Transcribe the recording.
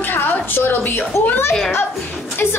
Couch. So it'll be or like up. Is